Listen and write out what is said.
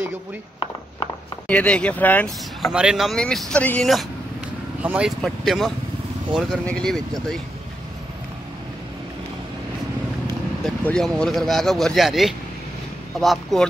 देखिए पूरी। ये देखिए फ्रेंड्स, हमारे नामी मिस्त्री जी ना हमारे इस फट्टे में होल करने के लिए भेजा था जी। देखो जी हम होल करवाया घर जा रहे। अब आपको और।